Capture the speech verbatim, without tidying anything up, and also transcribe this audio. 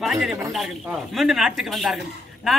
பாஞ்சரை மணந்தார்கள். மீண்டும் நாட்டுக்கு வந்தார்கள்.